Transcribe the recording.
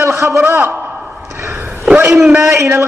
الخضراء وإما إلى.